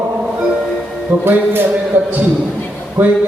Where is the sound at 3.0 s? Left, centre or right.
Right.